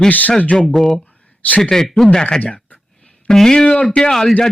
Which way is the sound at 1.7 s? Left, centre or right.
Centre.